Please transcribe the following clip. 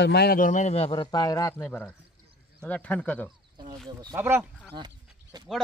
महिना 2 महिने परत पाय राहत नाही परत, ठणकतो. बाबराव.